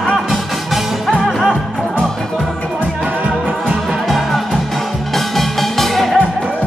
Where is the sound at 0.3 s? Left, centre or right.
Centre.